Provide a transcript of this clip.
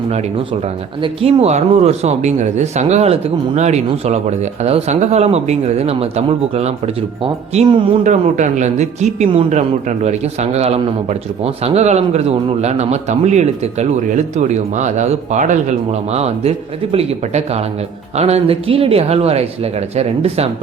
முன்னாடின்னு சொல்றாங்க. அந்த கிமு 600 வருஷம் அப்படிங்கிறது சங்ககாலத்துக்கு முன்னாடின்னு சொல்லப்படுது. அதாவது சங்ககாலம் அப்படிங்கிறது நம்ம தமிழ் புக்லலாம் படிச்சிருப்போம். கிமு 3ஆம் நூற்றாண்டுல இருந்து கிபி 3ஆம் நூற்றாண்டு வரைக்கும் சங்ககாலம் நம்ம படிச்சிருப்போம். சங்ககாலம்ங்கிறது ஒன்றும் இல்லை, நம்ம தமிழ் எழுத்துக்கள் ஒரு எழுத்து வடிவமா, அதாவது பாடல்கள் மூலமா வந்து பிரதிபலிக்கப்பட்ட காலங்கள். ஆனால் இந்த கீழடி அகழ்வாராய்ச்சியில் கிடைச்ச 2 சாம்பிள்